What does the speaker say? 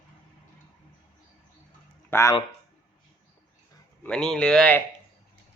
ปัง มานี่เลย